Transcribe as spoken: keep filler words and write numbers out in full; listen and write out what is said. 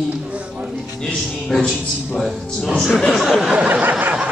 Něžný. Pečící plech třeba.